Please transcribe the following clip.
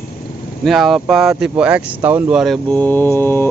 Ini Alfa tipe X tahun 2000.